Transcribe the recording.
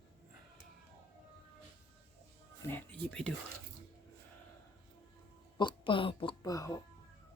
เนี่ยหยิบให้ดู ปักเป้าปักเป้า